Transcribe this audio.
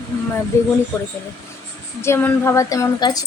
বেগুনি করে ফেলি। যেমন ভাবা তেমন কাজ।